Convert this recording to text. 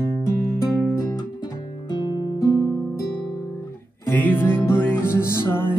Evening breezes sigh.